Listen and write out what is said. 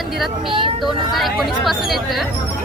मंदिरात मी 2019 पासून येतोय.